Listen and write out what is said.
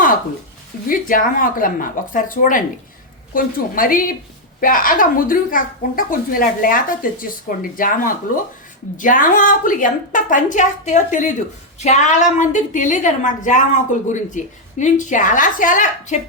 ఆకులు ఇవి జామ ఆకులమ్మ, ఒకసారి చూడండి. కొంచెం మరీ బాగా ముదురు కాకుండా కొంచెం ఇలా లేత తెచ్చేసుకోండి జామాకులు. జామాకులు ఎంత పని చేస్తాయో తెలీదు, చాలామందికి తెలియదు అనమాట జామాకుల గురించి. నేను చాలా చాలా.